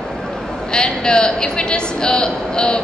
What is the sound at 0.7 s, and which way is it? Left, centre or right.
A woman's voice, centre.